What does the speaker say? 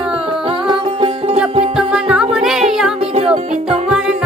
নাম, জপি তোমার নাম রে, আমি জপি তোমার।